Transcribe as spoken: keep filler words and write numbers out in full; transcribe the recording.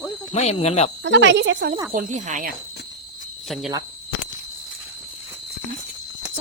ไม่เหมือนแบบ เราต้องไปที่ safe zone หรือเปล่า คนที่หายอ่ะ สัญลักษณ์